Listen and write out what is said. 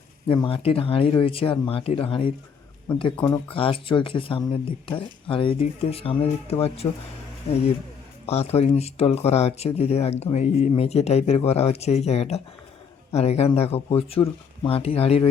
যে মাটির হাঁড়ি রয়েছে, আর মাটির হাঁড়ির মধ্যে কোনো কাজ চলছে সামনের দিকটায়। আর এই দিকটায় সামনে দেখতে পাচ্ছ এই যে পাথর ইনস্টল করা হচ্ছে, যে একদম এই মেঝে টাইপের করা হচ্ছে এই জায়গাটা। আর এখানে দেখো প্রচুর মাটির হাঁড়ি রয়েছে।